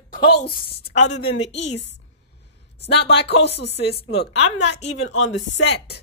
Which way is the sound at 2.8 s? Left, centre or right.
Left.